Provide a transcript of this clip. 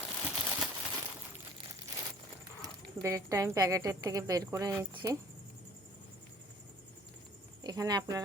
ব্রেডটা আমি প্যাকেটের থেকে বের করে নিচ্ছি। এখানে আপনারা